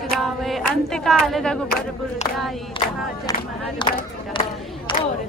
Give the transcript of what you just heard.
गावे। अंत काल रघुबर पुर जाई, जहाँ जन्म हरि भक्त कहाई। और।